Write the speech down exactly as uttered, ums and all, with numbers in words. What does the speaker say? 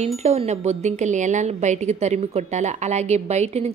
ఇంట్లో ఉన్న బొద్దింకల్ని ఎలా బయటికి తరిమి కొట్టాలా, అలాగే బయట నుంచి.